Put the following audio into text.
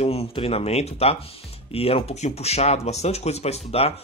Um treinamento, tá? E era um pouquinho puxado, bastante coisa para estudar.